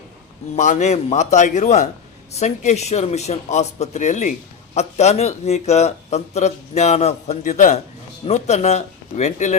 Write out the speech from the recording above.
ಮನೆ ಮಾತಾಗಿರುವ ಸಂಕೇಶ್ವರ ಮಿಷನ್ ಆಸ್ಪತ್ರೆಯಲ್ಲಿ ಅತ್ಯಾಧುನಿಕ ತಂತ್ರಜ್ಞಾನ ಹೊಂದಿದ ನೂತನ ವೆಂಟಿಲೇಟರ್.